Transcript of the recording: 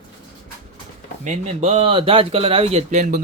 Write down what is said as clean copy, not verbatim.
Main main બધા જ colour આવી ગયા પ્લેન.